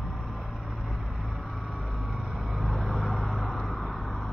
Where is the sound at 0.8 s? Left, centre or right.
Centre.